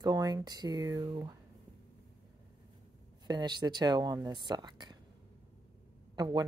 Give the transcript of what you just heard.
Going to finish the toe on this sock. I